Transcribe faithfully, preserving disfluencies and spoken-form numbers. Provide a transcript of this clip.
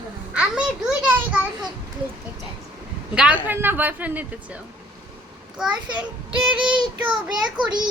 আমি দুইটাই গার্লফ্রেন্ড নিতে চাই। গার্লফ্রেন্ড না বয়ফ্রেন্ড নিতে চাও? বয়ফ্রেন্ডেরই তো বিয়ে করি।